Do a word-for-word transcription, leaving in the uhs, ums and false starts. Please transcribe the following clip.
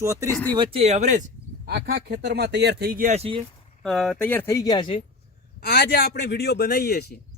ચોત્રીસની વચ્ચે એવરેજ આખા ખેતરમાં તૈયાર થઈ ગયા છીએ, અ, તૈયાર થઈ ગયા છે. આજે આપણે વિડીયો બનાવીએ છીએ.